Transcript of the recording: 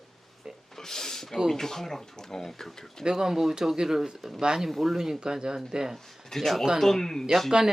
이쪽 카메라로 들어와. 오케이. 내가 뭐 저기를 많이 모르니까 저한테 대충 어떤 약간의.